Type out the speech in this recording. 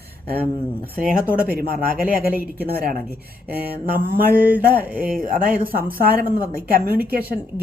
സ്നേഹത്തോടെ പെരുമാറണം. അകലെ അകലെ ഇരിക്കുന്നവരാണെങ്കിൽ നമ്മളുടെ, അതായത് സംസാരം എന്ന് പറഞ്ഞാൽ ഈ കമ്മ്യൂണിക്കേഷൻ.